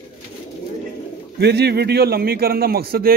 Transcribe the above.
ویر جی، ویڈیو لمی کرن دا مقصد ایہہ۔